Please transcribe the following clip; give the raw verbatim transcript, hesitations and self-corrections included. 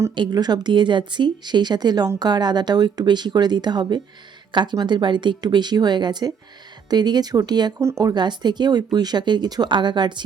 এগুলো সব দিয়ে যাচ্ছি। সেই সাথে লঙ্কা আর আদাটাও একটু বেশি করে দিতে হবে, কাকিমাদের বাড়িতে একটু বেশি হয়ে গেছে। তো এদিকে ছোটি এখন ওর গাছ থেকে ওই পুঁই শাকের কিছু আগা কাটছি।